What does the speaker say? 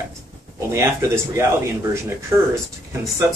Only after this reality inversion occurs can the